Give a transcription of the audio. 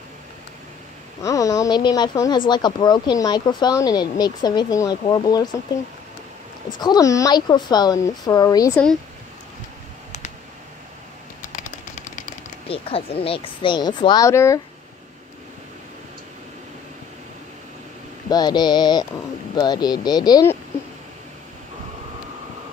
I don't know, maybe my phone has like a broken microphone and it makes everything like horrible or something. It's called a microphone for a reason. Because it makes things louder. But it didn't.